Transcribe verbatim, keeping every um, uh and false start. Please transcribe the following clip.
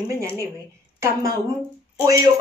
Menya nĩwe Kamau ũyũ.